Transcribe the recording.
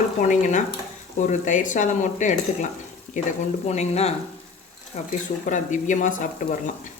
போனீங்கன்னா ஒரு தயிர் சாதம் மட்டும் எடுத்துக்கலாம். இதை கொண்டு போனீங்கன்னா அப்படியே சூப்பராக திவ்யமாக சாப்பிட்டு வரலாம்.